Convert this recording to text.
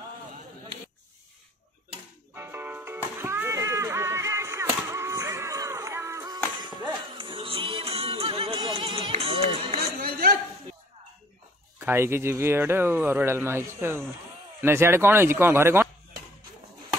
ଖାଇକି ଯିବି ଇଆଡ଼େ ଆଉ ଅରୁଆ ଡାଲମା ହେଇଛି ଆଉ। ନାଇଁ, ସିଆଡ଼େ କ'ଣ ହେଇଛି? କ'ଣ ଘରେ କ'ଣ?